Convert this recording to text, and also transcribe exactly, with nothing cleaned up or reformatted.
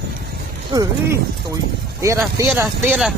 អើយទុយទៀតទៀតទៀត។